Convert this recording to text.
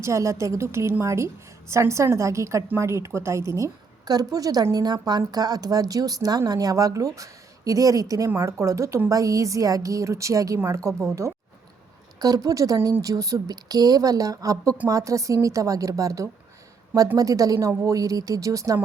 ಬೀಜ ಎಲ್ಲ ತೆಗೆದು ಕ್ಲೀನ್ ಮಾಡಿ ಸಣ್ಣ ಸಣ್ಣದಾಗಿ ಕಟ್ ಮಾಡಿ ಇಟ್ಕೋತಾ ಇದ್ದೀನಿ. ಕರ್ಬೂಜದ ಹಣ್ಣಿನ ಪಾನಕ ಅಥವಾ ಜ್ಯೂಸನ್ನ ನಾನು ಯಾವಾಗಲೂ ಇದೇ ರೀತಿಯೇ ಮಾಡ್ಕೊಳ್ಳೋದು. ತುಂಬ ಈಸಿಯಾಗಿ ರುಚಿಯಾಗಿ ಮಾಡ್ಕೋಬೋದು. ಕರ್ಬೂಜದ ಹಣ್ಣಿನ ಜ್ಯೂಸು ಕೇವಲ ಹಬ್ಬಕ್ಕೆ ಮಾತ್ರ ಸೀಮಿತವಾಗಿರಬಾರ್ದು. ಮಧ್ಯ ಮಧ್ಯದಲ್ಲಿ ನಾವು ಈ ರೀತಿ ಜ್ಯೂಸನ್ನ.